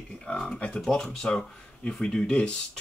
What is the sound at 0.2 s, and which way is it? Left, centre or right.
Speech, centre.